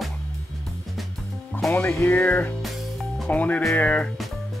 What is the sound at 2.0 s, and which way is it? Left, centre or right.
Speech, left.